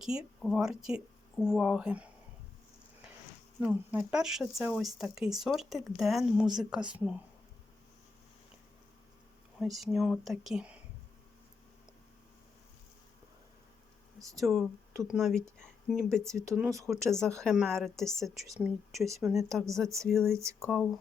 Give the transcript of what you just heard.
Які варті уваги. Ну, найперше, це ось такий сортик ДН Музика сну. Ось у нього такі. Ось цього тут навіть ніби цвітонос хоче захимеритися. Щось вони так зацвіли, цікаво.